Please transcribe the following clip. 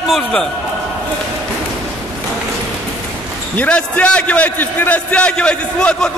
Нужно. Не растягивайтесь, не растягивайтесь. Вот, вот.